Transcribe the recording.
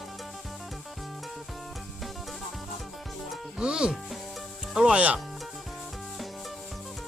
อร่อยอ่ะ